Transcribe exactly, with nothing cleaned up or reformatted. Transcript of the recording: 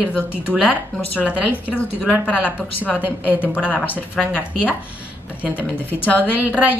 Titular, nuestro lateral izquierdo titular para la próxima temporada va a ser Fran García, recientemente fichado del Rayo.